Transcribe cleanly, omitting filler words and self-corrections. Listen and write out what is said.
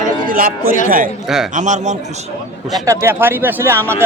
যদি লাভ করি খায়, আমার মন খুশি। একটা ব্যাপারী বেচলে আমাদের।